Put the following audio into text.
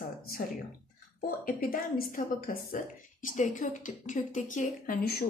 sarıyor. Bu epidermis tabakası işte kökteki hani şu